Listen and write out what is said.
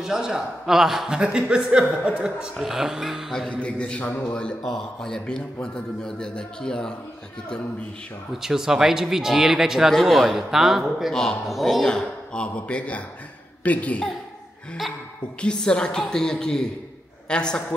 Já, já. Olha lá. Aí você bota o tio. Aqui tem que deixar no olho. Ó, olha bem na ponta do meu dedo aqui, ó. Aqui tem um bicho, ó. O tio só vai dividir, ele vai tirar do olho, tá? Vou pegar, tá ó, vou pegar. Ó, vou pegar. Peguei. O que será que tem aqui? Essa coisa.